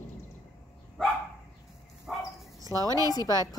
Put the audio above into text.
Slow and easy, bud.